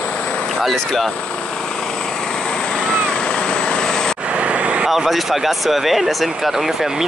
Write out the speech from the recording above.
Alles klar. Ah, und was ich vergaß zu erwähnen, es sind gerade ungefähr